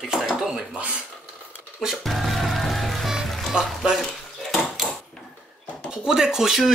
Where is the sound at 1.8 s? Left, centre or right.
Centre.